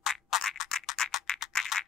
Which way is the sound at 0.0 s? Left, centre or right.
Left.